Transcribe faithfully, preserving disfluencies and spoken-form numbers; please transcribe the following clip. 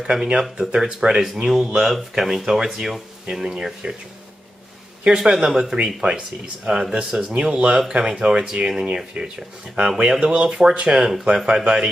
Coming up, the third spread is new love coming towards you in the near future. Here's spread number three, Pisces. Uh, this is new love coming towards you in the near future. Uh, we have the Wheel of Fortune, clarified by the